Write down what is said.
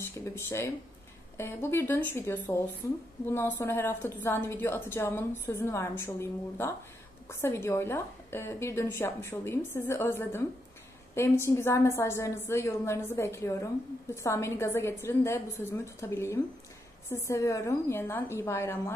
Gibi bir şey. Bu bir dönüş videosu olsun. Bundan sonra her hafta düzenli video atacağımın sözünü vermiş olayım burada. Bu kısa videoyla bir dönüş yapmış olayım. Sizi özledim. Benim için güzel mesajlarınızı, yorumlarınızı bekliyorum. Lütfen beni gaza getirin de bu sözümü tutabileyim. Sizi seviyorum. Yeniden iyi bayramlar.